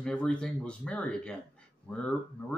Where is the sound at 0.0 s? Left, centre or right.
Centre.